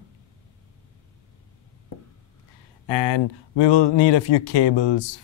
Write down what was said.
And we will need a few cables.